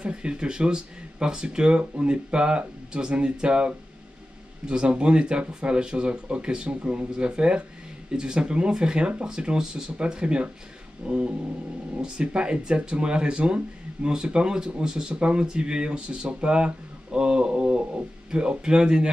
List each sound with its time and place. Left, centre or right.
0.0 s speech: right